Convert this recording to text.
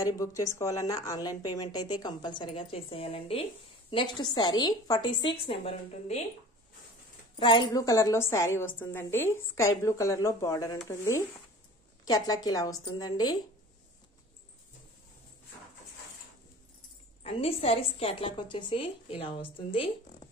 Sari book చేసుకోవాలన్నా online payment అయితే కంపల్సరీగా చేసేయాలండి. నెక్స్ట్ శారీ 46 నెంబర్ ఉంటుంది. రాయల్ బ్లూ కలర్లో శారీ వస్తుందండి. స్కై బ్లూ కలర్లో బార్డర్ ఉంటుంది. క్యాట్లాగ్ ఇలా వస్తుందండి. అన్ని శారీస్ క్యాట్లాగ్ వచ్చేసి ఇలా వస్తుంది.